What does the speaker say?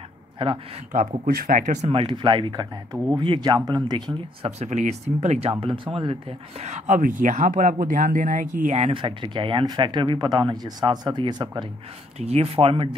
है ना। तो आपको कुछ फैक्टर से मल्टीप्लाई भी करना है, तो वो भी एग्जाम्पल हम देखेंगे। सबसे पहले ये सिंपल एग्जाम्पल हम समझ लेते हैं। अब यहाँ पर आपको ध्यान देना है कि ये एन फैक्टर क्या है, एन फैक्टर भी पता होना चाहिए, साथ साथ ये सब करेंगे। तो ये फॉर्मेट।